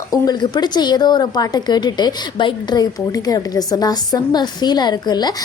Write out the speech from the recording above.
உங்களுக்கு பிடிச்ச ஏதோ ஒரு பாட்டை கேட்டுட்டு பைக் டிரைவ் போனீங்க அப்படின்னு சொன்னால் செம்ம ஃபீலாக இருக்கும்ல.